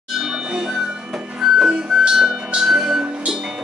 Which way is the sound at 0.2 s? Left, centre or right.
Centre.